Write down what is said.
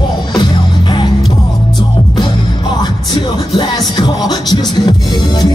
Won't help at all. Don't wait until last call. Just get it.